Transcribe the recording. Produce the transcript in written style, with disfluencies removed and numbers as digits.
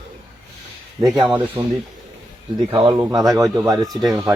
দেখি আমাদের সন্দীপ যদি খাওয়ার লোক না থাকে হয়তো বাইরের চিটাগাং।